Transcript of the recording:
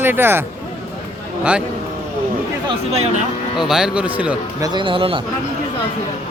এটা ভাই, ও ভাইয়ের গরু ছিল, বেচা কিনা হলো না।